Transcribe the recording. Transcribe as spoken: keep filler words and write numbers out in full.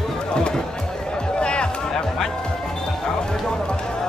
Đẹp mạnh.